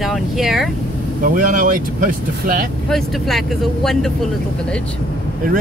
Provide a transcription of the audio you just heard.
Down here. But we're on our way to Poste Vlak. Poste Vlak is a wonderful little village. It